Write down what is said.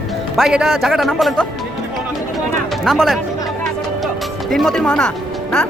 ভাই, এটা জায়গাটার নাম বলেন তো, নাম বলেন। তিনমতির মোহনা না?